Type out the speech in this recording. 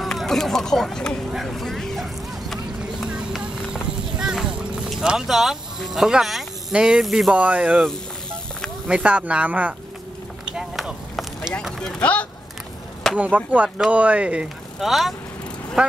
สอง พบกับในบีบอย ไม่ทราบน้ำฮะ แจ้งให้ส่งไปย่างอีเดน ส่งประกวดโดย สอง ท่าน